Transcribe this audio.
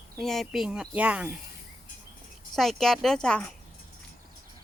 พ่อใหญ่ปิ้งย่าง ใส่แก๊สเด้อจ้ะ